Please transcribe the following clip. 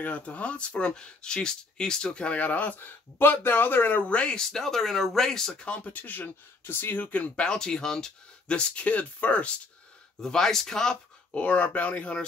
Got the hots for him. He's still kind of got the hots. But now they're in a race. Now they're in a race, a competition to see who can bounty hunt this kid first. The vice cop or our bounty hunter.